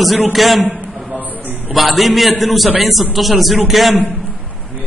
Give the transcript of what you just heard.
0 كام؟ وبعدين 172 16 0 كام؟